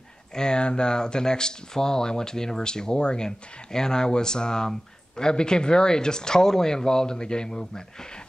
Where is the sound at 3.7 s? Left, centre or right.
Left.